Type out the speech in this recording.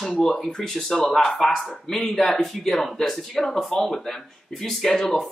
Will increase your sale a lot faster. Meaning that if you get on this, if you get on the phone with them, if you schedule a